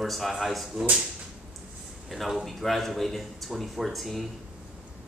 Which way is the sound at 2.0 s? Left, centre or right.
Centre.